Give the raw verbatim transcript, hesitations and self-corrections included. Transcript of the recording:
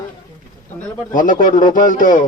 వంద కోట్ల రూపాయలతో.